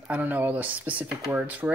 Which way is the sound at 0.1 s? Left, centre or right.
Right.